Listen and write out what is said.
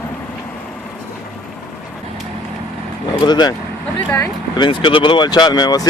Добрий день. Добрий день. Українська добровольча армія, у вас